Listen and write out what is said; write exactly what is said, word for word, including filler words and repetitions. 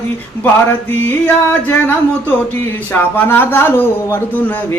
భారతీయ జనముతోటి శాపనార్థాలు పడుతున్నవి.